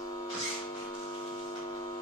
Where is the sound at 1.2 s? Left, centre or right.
Centre.